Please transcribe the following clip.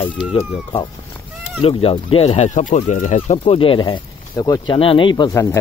रुक जाओ, खाओ, रुक जाओ, देर है, सबको देर है, सबको देर है। देखो चना नहीं पसंद है।